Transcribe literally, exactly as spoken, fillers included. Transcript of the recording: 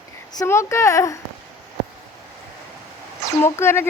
Smoker Smoker น่าจะ